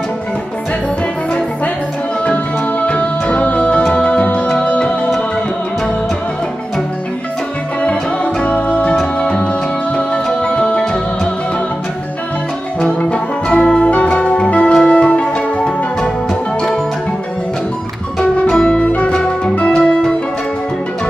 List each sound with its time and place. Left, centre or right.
2.2 s music: left
7.8 s music: left
12.8 s music: left
18.5 s music: centre
18.9 s music: left
19.8 s music: centre